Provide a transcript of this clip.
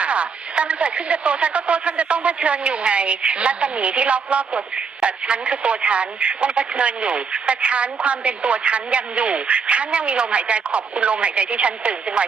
แต่มันเกิดขึ้นกับตัวฉันก็ตัวฉันจะต้องเผชิญอยู่ไงรัศมีที่รอบๆตัวแต่ฉันคือตัวฉันมันเผชิญอยู่ แต่ฉันความเป็นตัวฉันยังอยู่ ฉันยังมีลมหายใจขอบคุณลมหายใจที่ฉันตื่นขึ้นมา